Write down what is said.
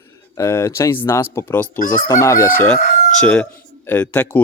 Część z nas po prostu zastanawia się, czy te kury